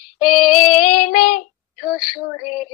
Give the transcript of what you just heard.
এই মেঠো সুরের।